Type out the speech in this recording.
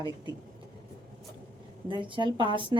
വ്യക്തി. എന്താ വെച്ചാൽ പാസ്റ്റ്.